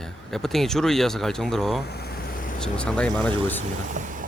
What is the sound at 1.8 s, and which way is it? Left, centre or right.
Vehicle, left.